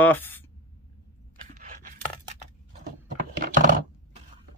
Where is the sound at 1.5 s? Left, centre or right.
Right.